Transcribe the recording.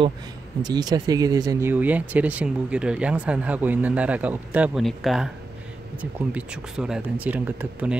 이제 2차 세계대전 이후에 재래식 무기를 양산하고 있는 나라가 없다 보니까 이제 군비 축소라든지 이런 것 덕분에.